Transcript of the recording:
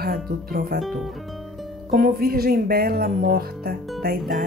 Do trovador, como virgem bela morta da idade.